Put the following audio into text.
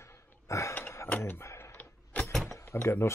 I've got no